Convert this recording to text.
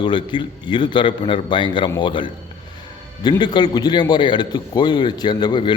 அலுவலகத்தில் இரு தரப்பினர் பயங்கர மோதல். திண்டுக்கல் குஜிலியம்பாறை அடுத்து கோயிலைச் சேர்ந்தவர்.